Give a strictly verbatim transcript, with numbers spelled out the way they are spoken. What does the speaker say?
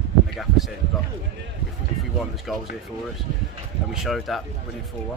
And the gaffer said, we've got, if we, if we want, there's goals here for us, and we showed that winning four one.